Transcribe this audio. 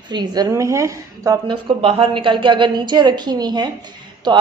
Freezer में है, तो आपने उसको बाहर निकाल के अगर नीचे रखी हुई है तो।